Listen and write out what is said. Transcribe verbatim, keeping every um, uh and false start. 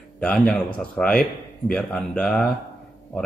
Dan jangan lupa subscribe biar Anda